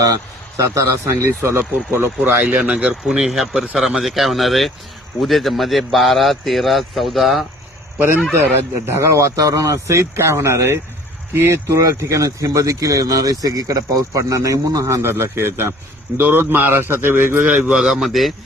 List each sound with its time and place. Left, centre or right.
0.0 s a man's voice: right
1.0 s speech: right
2.6 s a man's voice: centre
8.9 s speech: right
17.5 s speech: centre